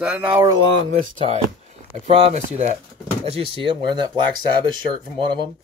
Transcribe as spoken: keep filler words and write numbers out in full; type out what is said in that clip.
Not an hour long this time. I promise you that. As you see, I'm wearing that Black Sabbath shirt from one of them.